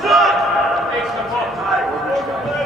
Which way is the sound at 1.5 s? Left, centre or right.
Centre.